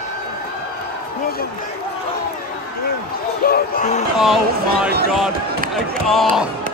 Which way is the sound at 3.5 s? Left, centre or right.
Left.